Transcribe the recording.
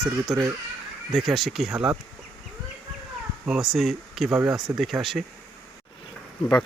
ভিতরে দেখে আসি কি হালাত, মৌমাছি কিভাবে আছে দেখে আসি।